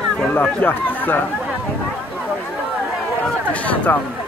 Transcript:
Con la piazza antistante.